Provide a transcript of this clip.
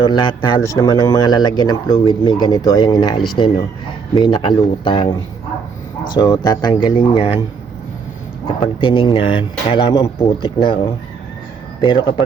Lahat halos naman ng mga lalagyan ng fluid may ganito ay ang inaalis na, no? May nakalutang. So tatanggalin yan. Kapag tiningnan, kala mo ang putik na, oh. Pero kapag